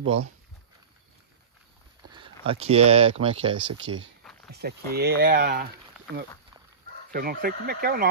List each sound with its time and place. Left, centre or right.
0.0 s speech: right
2.0 s a sound: centre
2.4 s speech: centre
3.9 s speech: right
4.2 s a sound: centre
4.5 s speech: right